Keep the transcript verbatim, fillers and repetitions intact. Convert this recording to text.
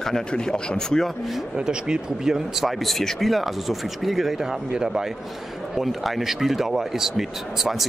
Kann natürlich auch schon früher das Spiel probieren. Zwei bis vier Spieler, also so viele Spielgeräte haben wir dabei. Und eine Spieldauer ist mit zwanzig